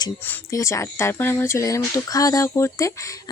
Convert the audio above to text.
ঠিক আছে। আর তারপর আমরা চলে গেলাম একটু খাওয়া দাওয়া করতে।